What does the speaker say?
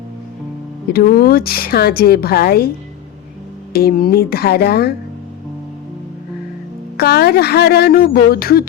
রোজ সাঁঝে ভাই এমনি ধারা, কার হারানো বধূ।